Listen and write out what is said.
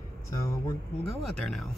So we'll go out there now.